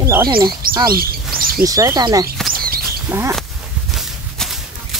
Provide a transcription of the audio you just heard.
Cái lỗ này nè, không, mình xới ra nè. Đó.